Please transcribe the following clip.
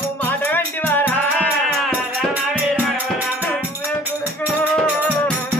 మాట వంటి వారా.